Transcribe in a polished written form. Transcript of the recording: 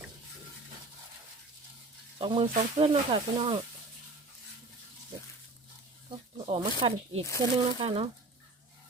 2 มื้อ 2 คืนเนาะค่ะพี่น้อง ก็ออกมาคั่นอีกเทื่อนึงเนาะค่ะเนาะ